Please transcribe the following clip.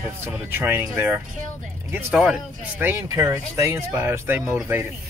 Some of the training there. And get started. Stay encouraged, stay inspired, stay motivated.